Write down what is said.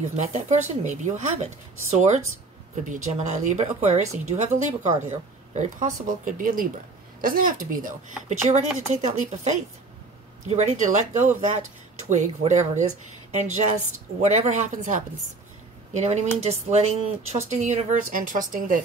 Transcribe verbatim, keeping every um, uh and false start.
You've met that person, maybe you haven't. Swords, could be a Gemini, Libra, Aquarius. You do have the Libra card here. Very possible, could be a Libra. Doesn't have to be, though. But you're ready to take that leap of faith. You're ready to let go of that twig, whatever it is, and just whatever happens, happens. You know what I mean? Just letting, trusting the universe and trusting that.